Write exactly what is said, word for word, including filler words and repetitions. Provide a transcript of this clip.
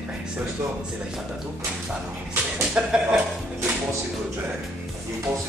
Beh, se, Questo se l'hai fatta tu, come fanno? No, Impossible Jack. Impossible.